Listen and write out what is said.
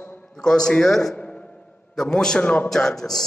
Because here the motion of charges.